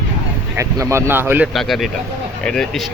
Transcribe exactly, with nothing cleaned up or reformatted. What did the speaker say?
এক নাম্বার না হলে টাকা রিটার্ন। এটা।